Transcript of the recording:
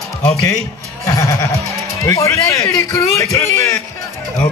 Okay? Already recruiting. Recruitment.